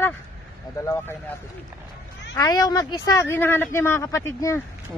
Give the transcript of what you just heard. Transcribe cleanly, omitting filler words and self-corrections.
O, dalawa kayo ni ate. Ayaw mag-isa. Ginahanap niya mga kapatid niya.